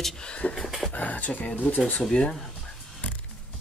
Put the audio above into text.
Czekaj, odwrócę sobie.